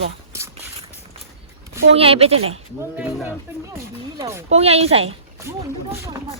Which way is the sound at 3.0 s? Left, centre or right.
Centre.